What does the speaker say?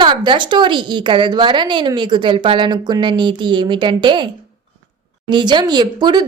Of the story. ఈ కథ ద్వారా నేను మీకు తెలపాలనుకున్న నీతి ఏమిటంటే, నిజం ఎప్పుడు